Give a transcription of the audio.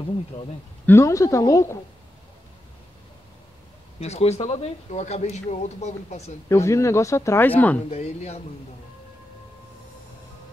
Vamos entrar lá dentro? Não, você tá louco? Minhas coisas tá lá dentro. Eu acabei de ver outro bagulho passando. Eu vi um negócio atrás, mano. Amanda, ele e a Amanda.